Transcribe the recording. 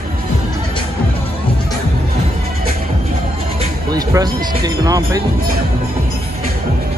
Police presence, keep an eye on people.